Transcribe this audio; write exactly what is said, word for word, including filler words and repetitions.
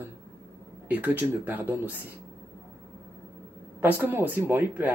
Et que Dieu me pardonne aussi. Parce que moi aussi, bon, il peut.